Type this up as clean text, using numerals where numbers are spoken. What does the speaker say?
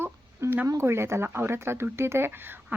ನಮ್ಗೆ ಒಳ್ಳೇದಲ್ಲ. ಅವ್ರ ಹತ್ರ ದುಡ್ಡಿದೆ.